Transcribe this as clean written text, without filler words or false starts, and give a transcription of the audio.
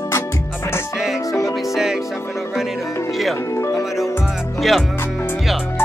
I'm in the sex, I'm up in sex, I'm finna run it up. Yeah. I'm out of walk. Yeah. Yeah.